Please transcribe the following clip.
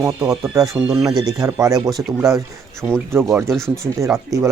মতো অতটা সুন্দর না যে দীঘার পাড়ে বসে তোমরা সমুদ্র গর্জন শুনতে শুনতে রাত্রিবেলা।